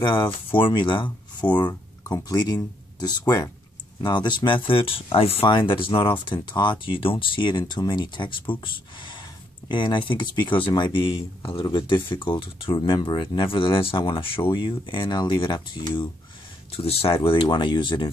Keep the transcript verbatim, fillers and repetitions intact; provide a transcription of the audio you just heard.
A formula for completing the square. Now this method, I find that is not often taught. You don't see it in too many textbooks, and I think it's because it might be a little bit difficult to remember it. Nevertheless, I want to show you, and I'll leave it up to you to decide whether you want to use it in